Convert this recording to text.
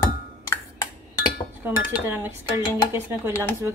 इसको हम अच्छी तरह मिक्स कर लेंगे कि इसमें कोई लम्स।